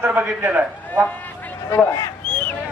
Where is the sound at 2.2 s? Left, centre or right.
Centre.